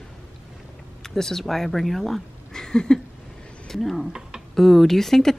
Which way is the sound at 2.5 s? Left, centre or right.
Centre.